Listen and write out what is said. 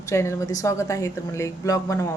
चॅनलमध्ये स्वागत आहे. तर म्हणलं एक ब्लॉग बनवावा.